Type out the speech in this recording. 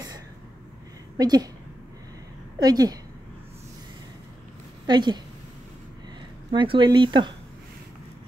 Oye, oye, oye, Maxwellito.